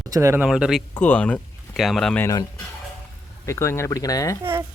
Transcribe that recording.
കുറച്ച് നേരം നമ്മളുടെ റിക്കു ആണ് ക്യാമറാമാനോൻ. റിക്കു എങ്ങനെ പിടിക്കണേ?